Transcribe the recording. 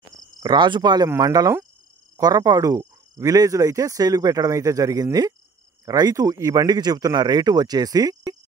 రాజుపాలెం మండలం కొర్రపాడు విలేజ్లో అయితే సేలుకు పెట్టడం అయితే జరిగింది. రైతు ఈ బండికి చెబుతున్న రేటు వచ్చేసి